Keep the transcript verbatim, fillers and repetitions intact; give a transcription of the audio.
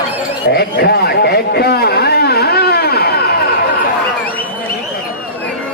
ఎక్క, ఎక్క, ఆ, ఆ.